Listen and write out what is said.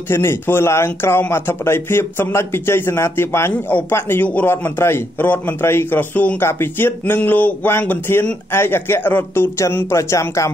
ធានេះធ្វើឡើងក្រោមអធិបតីភាពសម្ដេចពិជ័យសេនាទៀបាញ់ ឧបនាយករដ្ឋមន្ត្រី រដ្ឋមន្ត្រីក្រសួងការពារជាតិ និងលោកវ៉ាងប៊ុនធាន ឯកអគ្គរដ្ឋទូតចិនប្រចាំកម្